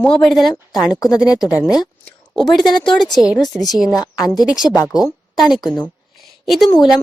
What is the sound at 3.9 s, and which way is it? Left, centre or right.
Speech, left.